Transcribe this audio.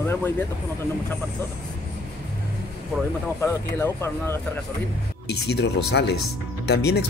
No hay movimiento, pues no tenemos chamba nosotros. Por lo mismo estamos parados aquí en la U para no gastar gasolina. Isidro Rosales también.